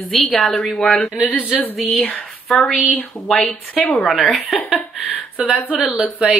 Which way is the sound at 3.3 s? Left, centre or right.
Centre.